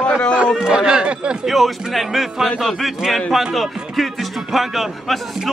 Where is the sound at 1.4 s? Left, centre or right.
Centre.